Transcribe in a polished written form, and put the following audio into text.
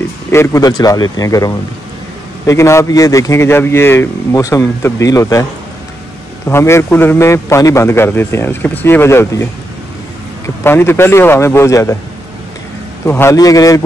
Air cooler चला लेते हैं घरों में भी। लेकिन आप ये देखें कि जब ये मौसम तब्दील होता है तो हम एयर कूलर में पानी बंद कर देते हैं। उसके पीछे ये वजह होती है कि पानी तो पहले ही हवा में बहुत ज़्यादा है, तो हाल ही अगर एयर